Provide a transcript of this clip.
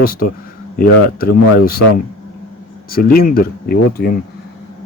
Просто я тримаю сам циліндр, і от він.